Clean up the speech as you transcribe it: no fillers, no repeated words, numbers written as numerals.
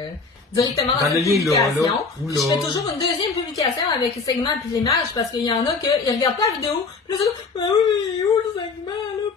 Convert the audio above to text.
directement dans une le lien là, publication. Là, ou là. Je fais toujours une deuxième publication avec le segment puis l'image parce qu'il y en a qui regardent pas la vidéo. Puis là, c'est ben oui, mais où le segment là?